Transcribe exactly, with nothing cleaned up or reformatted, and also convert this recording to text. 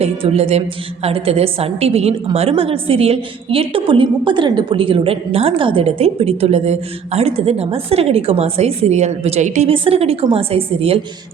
வைத்துள்ளது. அடுத்தது சன் டிவியின் மருமகள் சீரியல் எட்டு புள்ளி முப்பத்தி ரெண்டு புள்ளிகளுடன் நான்காவது இடத்தை பிடித்துள்ளது. அடுத்தது நம்ம சிறகடிக்கும் ஆசை சீரியல், விஜய் டிவி சிறகடிக்கும் ஆசை சீரியல்.